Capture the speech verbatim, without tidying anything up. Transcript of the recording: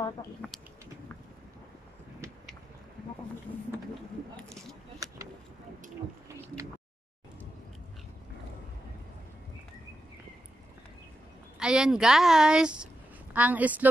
Ayan guys, ang slow.